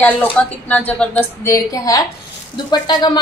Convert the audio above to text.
Yellow का कितना जबरदस्त दे रखा है। दुपट्टा का।